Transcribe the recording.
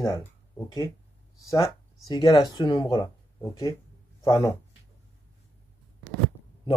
Ok? Ça, c'est égal à ce nombre-là. Ok? Enfin, non. Non.